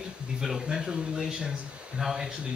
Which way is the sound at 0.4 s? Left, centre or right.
Centre.